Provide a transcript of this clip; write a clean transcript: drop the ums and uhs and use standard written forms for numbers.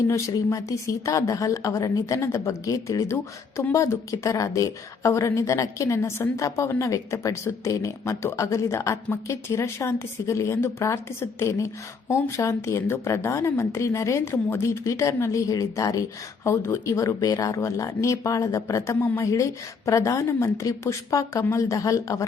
ಇನ್ನು ಶ್ರೀಮತಿ ಸೀತಾ ದಹಲ್ ಅವರ ನಿಧನದ ಬಗ್ಗೆ ತಿಳಿದು ತುಂಬಾ ದುಃಖಿತರಾದೆ. ಅವರ ನಿಧನಕ್ಕೆ ನನ್ನ ಸಂತಾಪವನ್ನು ವ್ಯಕ್ತಪಡಿಸುತ್ತೇನೆ ಮತ್ತು ಅಗಲಿದ ಆತ್ಮಕ್ಕೆ ಚಿರಶಾಂತಿ ಸಿಗಲಿ ಎಂದು ಪ್ರಾರ್ಥಿಸುತ್ತೇನೆ. ಓಂ ಶಾಂತಿ ಎಂದು ಪ್ರಧಾನಮಂತ್ರಿ ನರೇಂದ್ರ ಮೋದಿ ಟ್ವಿಟರ್ನಲ್ಲಿ ಹೇಳಿದ್ದಾರೆ. ಹೌದು, ಇವರು ಬೇರಾರೂ ಅಲ್ಲ, ನೇಪಾಳದ ಪ್ರಥಮ ಮಹಿಳೆ ಪ್ರಧಾನಮಂತ್ರಿ ಪುಷ್ಪಾ ಕಮಲ್ ದಹಲ್ ಅವರ.